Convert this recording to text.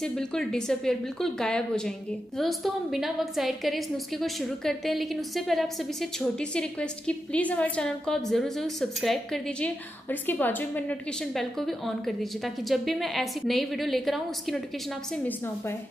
बिल्कुल डिसअपियर, बिल्कुल गायब हो जाएंगे। तो दोस्तों, हम बिना वक्त ज़ाहिर करें इस नुस्खे को शुरू करते हैं, लेकिन उससे पहले आप सभी से छोटी सी रिक्वेस्ट की प्लीज़ हमारे चैनल को आप ज़रूर ज़रूर सब्सक्राइब कर दीजिए और इसके बाजू में नोटिफिकेशन बेल को भी ऑन कर दीजिए, ताकि जब भी मैं ऐसी नई वीडियो लेकर आऊँ उसकी नोटिफिकेशन आपसे मिस ना हो पाए।